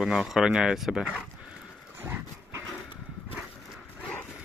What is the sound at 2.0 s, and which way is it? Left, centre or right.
Dog, right.